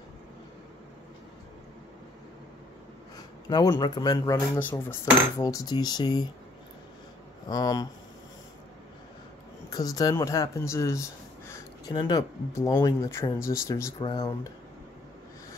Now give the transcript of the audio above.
And I wouldn't recommend running this over 30 volts DC, because then what happens is you can end up blowing the transistor's ground.